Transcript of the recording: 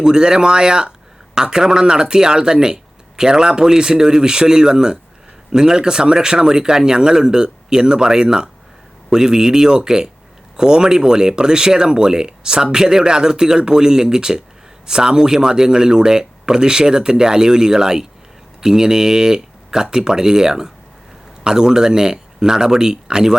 ഗുരുതരമായ ആക്രമണം നടത്തിയ ആൾ തന്നെ കേരള പോലീസിന്റെ ഒരു വിഷ്വലിൽ വന്ന് നിങ്ങൾക്ക് സംരക്ഷണമൊരുക്കാൻ ഞങ്ങളുണ്ട് എന്ന് പറയുന്ന ഒരു വീഡിയോ ഒക്കെ കോമഡി പോലെ, പ്രതിഷേധം പോലെ, സഭ്യതയുടെ അതിർത്തികൾ പോലും ലംഘിച്ച് സാമൂഹ്യ മാധ്യമങ്ങളിലൂടെ പ്രതിഷേധത്തിന്റെ അലയൊലികളായി ഇങ്ങനെ കത്തിപ്പടരുകയാണ്. അതുകൊണ്ട് തന്നെ നടപടി അനിവാര്യ.